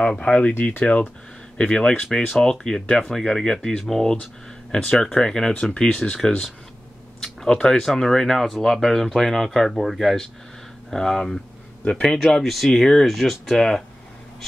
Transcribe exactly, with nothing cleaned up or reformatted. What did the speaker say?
Highly detailed. If you like Space Hulk, you definitely got to get these molds and start cranking out some pieces, because I'll tell you something right now, it's a lot better than playing on cardboard, guys. Um, the paint job you see here is just uh,